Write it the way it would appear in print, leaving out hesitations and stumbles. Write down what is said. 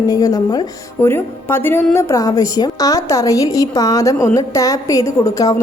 തന്നെയോ നമ്മൾ ഒരു 11 പ്രാവശ്യം ആ തറയിൽ ഈ പാദം ഒന്ന് ടാപ്പ് ചെയ്ത് കൊടുക്കാവുന്ന.